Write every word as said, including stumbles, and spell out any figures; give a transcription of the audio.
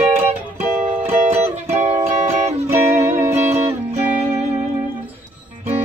(no speech)